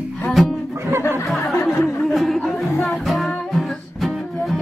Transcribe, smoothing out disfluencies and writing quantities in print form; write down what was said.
Oh my gosh.